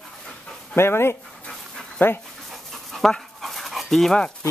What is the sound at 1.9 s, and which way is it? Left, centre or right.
Speech, left.